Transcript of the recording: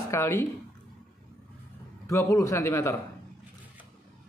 kali 20 cm.